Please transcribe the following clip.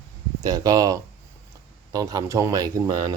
แต่ก็ ต้องทำช่องใหม่ขึ้นมานะ